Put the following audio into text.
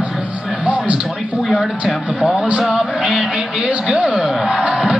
It's a 24-yard attempt. The ball is up, and it is good.